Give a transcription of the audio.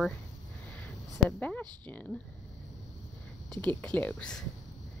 Sebastian to get close.